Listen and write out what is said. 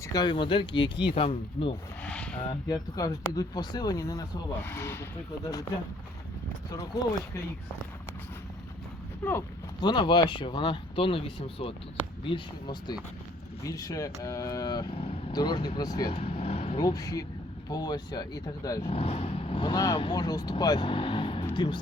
Цікаві модельки, які там, ну, як то кажуть, ідуть посилені не на словах. Ну, наприклад, навіть ця сороковочка X. Ну, вона важча, вона тонну 800. Тут більші мости, більше дорожній просвіт, грубші полуося і так далі. Вона може уступати тим.